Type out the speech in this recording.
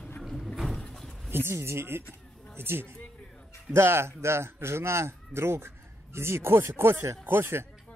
Иди, иди, иди. Да, жена, друг. Иди, кофе, кофе, кофе.